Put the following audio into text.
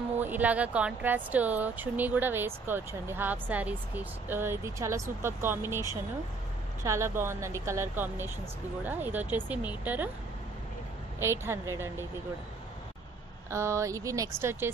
ఇలాగా కాంట్రాస్ట్ చున్నీ కూడా వేసుకోవచ్చు అండి హాఫ్ శారీస్కి. ఇది చాలా సూపర్ కాంబినేషన్, చాలా బాగుందండి కలర్ కాంబినేషన్స్కి కూడా. ఇది వచ్చేసి మీటర్ 800 అండి ఇది కూడా. ఇవి నెక్స్ట్ వచ్చేసి.